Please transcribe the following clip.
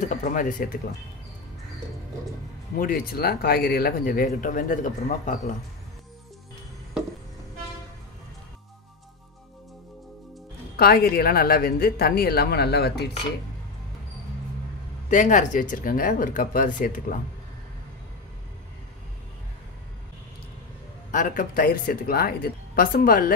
அதுக்கப்புறமா இதை சேர்த்துக்கலாம். மூடி வச்சிடலாம். காய்கறியெல்லாம் கொஞ்சம் வேகட்டும். வெந்ததுக்கப்புறமா பார்க்கலாம். காய்கறியெல்லாம் நல்லா வெந்து தண்ணி எல்லாமே நல்லா வத்திடுச்சு. தேங்காய் அரைச்சி வச்சுருக்கேங்க, ஒரு கப்பு, அதை சேர்த்துக்கலாம். அரை கப் தயிர் சேர்த்துக்கலாம். இது பசும்பாலில்.